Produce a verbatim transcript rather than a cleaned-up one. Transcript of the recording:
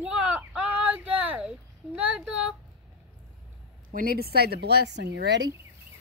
What are they? No. We need to say the blessing. You ready?